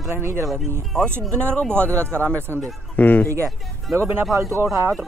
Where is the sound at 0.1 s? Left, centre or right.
Right.